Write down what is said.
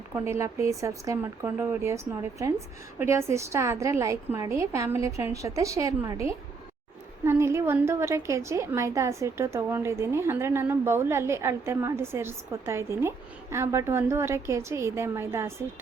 ಮಾಡ್ಕೊಂಡಿಲ್ಲ, please subscribe ಮಾಡಿಕೊಂಡು videos ನೋಡಿ ಫ್ರೆಂಡ್ಸ್. ವಿಡಿಯೋಸ್ ಇಷ್ಟ ಆದರೆ ಲೈಕ್ ಮಾಡಿ, ಫ್ಯಾಮಿಲಿ ಫ್ರೆಂಡ್ಸ್ ಜೊತೆ ಶೇರ್ ಮಾಡಿ. ನಾನಿಲ್ಲಿ 1.5 ಕೆಜಿ ಮೈದಾ ಹಸಿಟ್ಟು ತೊಗೊಂಡಿದ್ದೀನಿ. ಅಂದರೆ ನಾನು ಬೌಲಲ್ಲಿ ಅಳತೆ ಮಾಡಿ ಸೇರಿಸ್ಕೊತಾ ಇದ್ದೀನಿ. ಬಟ್ 1.5 ಕೆಜಿ ಇದೆ ಮೈದಾ ಹಸಿಟ್ಟು.